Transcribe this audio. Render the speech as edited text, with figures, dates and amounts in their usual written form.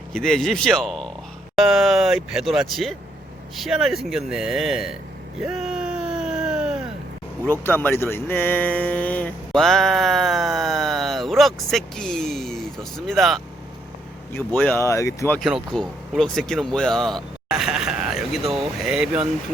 기대해 주십시오. 아, 이 베도라치 희한하게 생겼네. 이야, 우럭도 한 마리 들어있네. 와, 우럭 새끼 좋습니다. 이거 뭐야? 여기 등확해 놓고 우럭 새끼는 뭐야? 여기도 해변.